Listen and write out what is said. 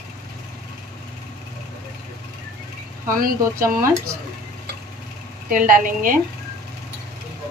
हम 2 चम्मच तेल डालेंगे।